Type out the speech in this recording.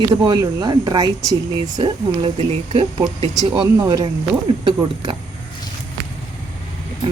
ഇതുപോലുള്ള dry chillies നമ്മളിതിലേക്ക് പൊട്ടിച്ച് ഒന്നോ രണ്ടോ ഇട്ട് കൊടുക്കുക.